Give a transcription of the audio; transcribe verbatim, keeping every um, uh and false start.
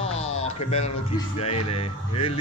Oh, che bella notizia, Ele.